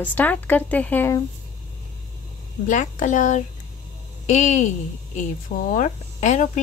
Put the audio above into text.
Start करते हैं। Black colour, A, A for aeroplane.